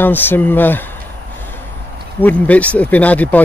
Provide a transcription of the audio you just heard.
Found some wooden bits that have been added by